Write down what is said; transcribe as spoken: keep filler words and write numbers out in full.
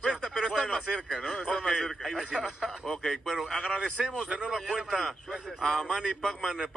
Pero está más cerca, ¿no? Está más cerca. Hay vecinos. Ok, bueno, agradecemos de nueva cuenta a Manny Pacman.